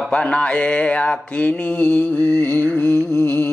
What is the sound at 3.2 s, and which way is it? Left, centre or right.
Humming, left.